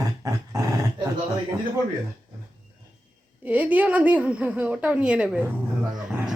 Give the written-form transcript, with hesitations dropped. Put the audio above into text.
এই তো দাদার এই গেঞ্জিটা পরবি না? এ দিও না, দিও না, ওটাও নিয়ে নেবে। লাগাবো।